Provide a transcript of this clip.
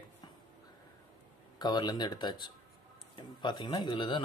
கவர்லேருந்து எடுத்தாச்சு. பார்த்தீங்கன்னா இதில் தான்.